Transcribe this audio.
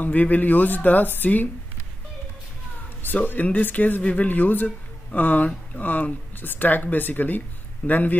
We will use the C. So in this case we will use stack basically. Then we